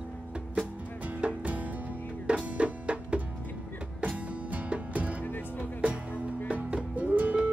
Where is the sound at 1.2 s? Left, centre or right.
Right.